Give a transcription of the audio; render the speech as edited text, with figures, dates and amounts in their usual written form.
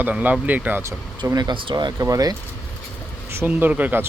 Lovely একটা আঁচল, জমিনের কাজটাও একেবারে সুন্দর করে কাজ।